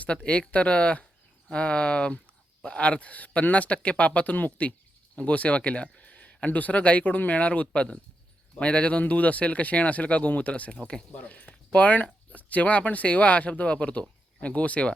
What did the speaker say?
असतात. एक तर 50% पापातून मुक्ती गोसेवा केल्या आणि दुसरं गाईकडून मिळणारं उत्पादन, म्हणजे त्याच्यातून दूध असेल का शेण असेल का गोमूत्र असेल, ओके. पण जेव्हा आपण सेवा हा शब्द वापरतो, म्हणजे गोसेवा.